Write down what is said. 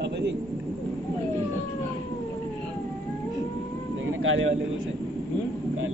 बाबा जी देखना काले वाले को उसे। काले।